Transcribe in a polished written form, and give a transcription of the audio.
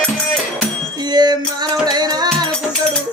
ఏ మానవుడైనా అనుకుంటాడు.